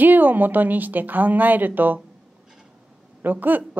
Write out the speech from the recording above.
10をもとにして考えると、6。